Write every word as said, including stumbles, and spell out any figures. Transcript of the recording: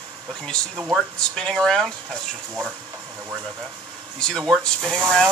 But can you see the wort spinning around? That's just water. I'm not gonna worry about that. You see the wort spinning around?